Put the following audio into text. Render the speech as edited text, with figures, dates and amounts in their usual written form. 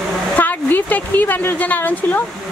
Third গিফটে কি ব্র্যান্ডের জন্য আয়রন ছিল?